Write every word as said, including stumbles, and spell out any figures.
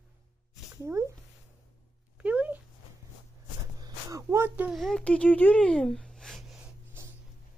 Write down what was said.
Peely? Peely? What the heck did you do to him?